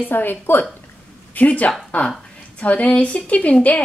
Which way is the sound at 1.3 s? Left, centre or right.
Left.